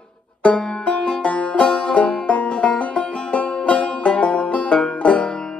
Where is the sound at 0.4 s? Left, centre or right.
Left.